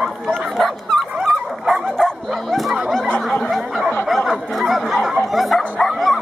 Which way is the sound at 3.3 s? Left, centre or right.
Centre.